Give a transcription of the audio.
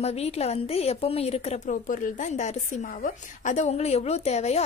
நம்ம வீட்டில் வந்து எப்போவுமே இருக்கிற பொருள் தான் இந்த அரிசி மாவு. அதை உங்களுக்கு எவ்வளோ தேவையோ.